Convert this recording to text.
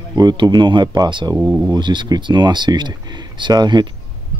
O YouTube não repassa, os inscritos não assistem. Se a gente